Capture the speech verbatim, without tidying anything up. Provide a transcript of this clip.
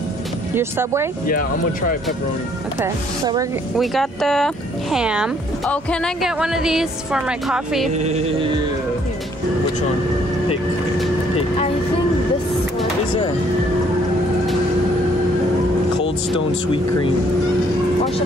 Your Subway? Yeah, I'm gonna try pepperoni. Okay, so we're, we got the ham. Oh, can I get one of these for my coffee? Yeah. Which one? Pick. Pick. I think this one. What is that? Cold Stone sweet cream. Or should